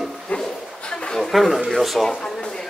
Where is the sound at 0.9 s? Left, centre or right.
Centre.